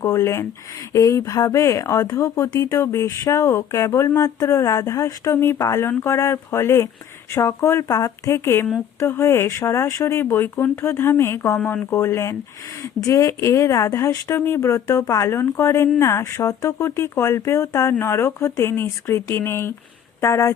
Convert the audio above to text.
করলেন। এইভাবে অধপতিত বেশ্যাও কেবলমাত্র রাধাষ্টমী পালন করার ফলে সকল পাপ থেকে মুক্ত হয়ে সরাসরি বৈকুণ্ঠধামে গমন করলেন। যে এ রাধাষ্টমী ব্রত পালন করেন না, শতকোটি কল্পেও তার নরক হতে নিষ্কৃতি নেই। তারা।